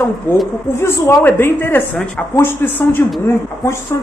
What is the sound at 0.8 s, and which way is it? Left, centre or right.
A woman's voice, left.